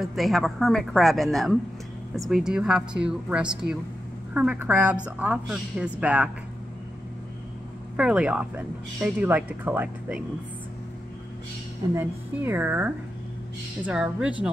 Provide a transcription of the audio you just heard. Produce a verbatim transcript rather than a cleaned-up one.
They have a hermit crab in them, as we do have to rescue hermit crabs off of his back fairly often. They do like to collect things. And then here is our original.